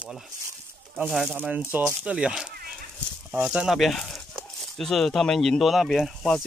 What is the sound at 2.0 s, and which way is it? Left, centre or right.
Speech, centre.